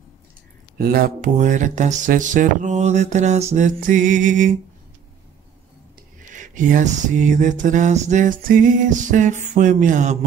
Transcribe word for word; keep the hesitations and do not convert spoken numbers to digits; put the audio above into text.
La puerta se cerró detrás de ti, y así detrás de ti se fue mi amor.